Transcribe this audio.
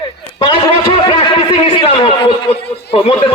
5 বছর প্র্যাকটিসিং ইসলাম মধ্যে।